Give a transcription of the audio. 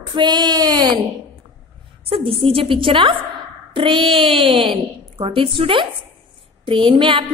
Train. So this is a picture of train. Got it, students? Train में आप